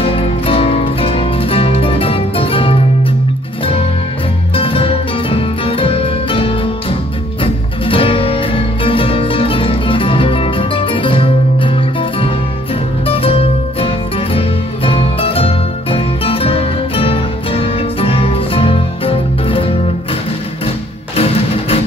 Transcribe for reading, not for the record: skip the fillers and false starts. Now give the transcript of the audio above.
(no speech)